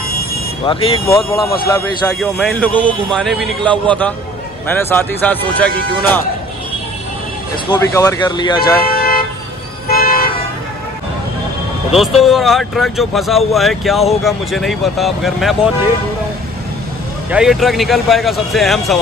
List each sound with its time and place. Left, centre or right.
0.7 s speech: centre
7.7 s speech: centre
8.9 s toot: left
9.8 s car: left
11.9 s speech: centre
17.3 s speech: centre